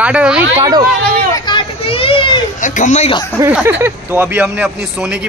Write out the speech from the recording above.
काटो रवि काटो। तो अभी हमने अपनी सोने की।